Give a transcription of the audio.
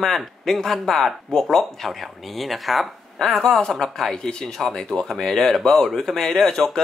มาณ 1,000 บาทบวกลบแถวๆนี้นะครับก็สำหรับใครที่ชื่นชอบในตัว Kamen Rider Double หรือ Kamen Rider Joker.